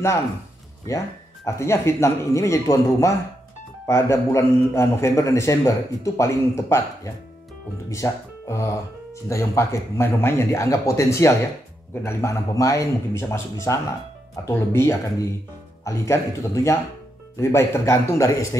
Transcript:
Vietnam ya. Artinya Vietnam ini menjadi tuan rumah pada bulan November dan Desember, itu paling tepat ya untuk bisa Shin Tae-yong pakai pemain-pemain yang dianggap potensial ya. Mungkin ada 5-6 pemain mungkin bisa masuk di sana atau lebih akan dialihkan, itu tentunya lebih baik tergantung dari STY.